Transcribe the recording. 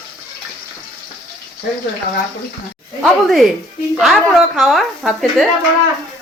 অবলদি আয় পুরো খাওয়া ভাত খেতে।